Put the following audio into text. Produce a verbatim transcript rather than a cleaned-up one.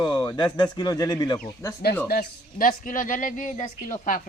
દસ દસ કિલો જલેબી લખો. દસ દસ કિલો. દસ દસ કિલો જલેબી, દસ કિલો ફાફડા.